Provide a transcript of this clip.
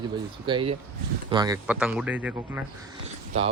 બાજુ સુકાઈ છે. વાં કંઈક પતંગ ઉડે છે કોકના. તો.